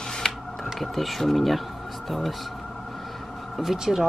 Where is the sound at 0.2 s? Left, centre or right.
Centre.